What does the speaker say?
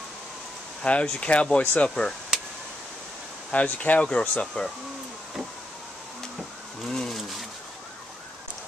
How's your cowboy supper? How's your cowgirl supper? Mmm.